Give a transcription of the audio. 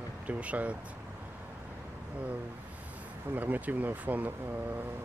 Превышает нормативный фон.